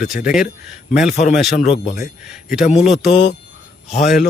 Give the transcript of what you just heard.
এটাকে ম্যালফরমেশন রোগ বলে। এটা মূলত হয় হলো।